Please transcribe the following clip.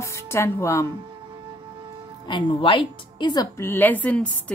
And warm, and white is a pleasant still.